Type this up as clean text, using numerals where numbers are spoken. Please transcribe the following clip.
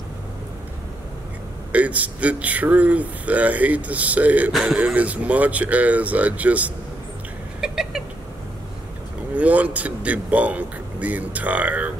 It's the truth. I hate to say it, man. And as much as I just want to debunk the entire